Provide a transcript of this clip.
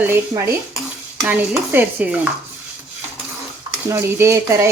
Late ಮಾಡಿ ನಾನಿಲ್ಲಿ ಸೇರಿಸಿದ್ದೇನೆ ನೋಡಿ. ಇದೇ ಥರ.